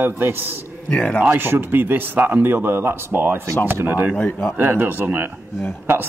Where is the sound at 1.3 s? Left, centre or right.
Right.